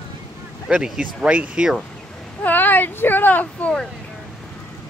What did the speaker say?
Ready, he's right here. Alright, shut up, fork.